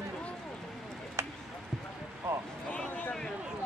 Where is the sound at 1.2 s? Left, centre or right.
Right.